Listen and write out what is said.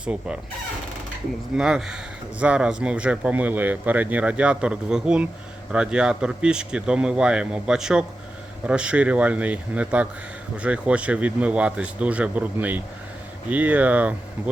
Супер. Зараз ми вже помили передній радіатор, двигун, радіатор пічки, домиваємо бачок розширювальний, не так вже й хоче відмиватись, дуже брудний. І